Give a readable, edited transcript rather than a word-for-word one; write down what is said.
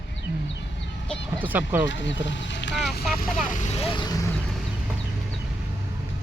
आता साफ करावं लागतं नंतर. हा, साफ करावं लागतं.